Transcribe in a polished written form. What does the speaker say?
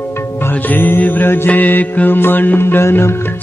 भजे व्रजेकमण्डनं।